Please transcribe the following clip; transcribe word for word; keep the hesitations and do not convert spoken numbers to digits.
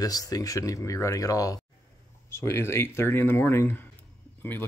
This thing shouldn't even be running at all. So it is eight thirty in the morning. Let me look.